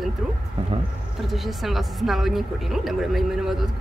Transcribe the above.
Centru, protože jsem vás znala od někud jinut, nebudeme jmenovat odkud.